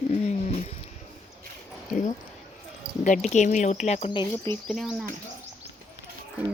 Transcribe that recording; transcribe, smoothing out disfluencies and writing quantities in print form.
ఇదిగో గడ్డికి ఏమీ లోటు లేకుండా ఇదిగో పీకుతూనే ఉన్నాను.